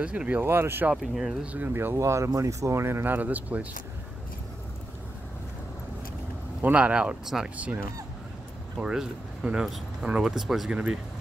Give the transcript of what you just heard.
There's going to be a lot of shopping here. There's going to be a lot of money flowing in and out of this place. Well, not out. It's not a casino. Or is it? Who knows? I don't know what this place is going to be.